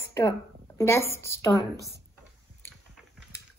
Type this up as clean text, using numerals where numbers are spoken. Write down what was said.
Dust storms.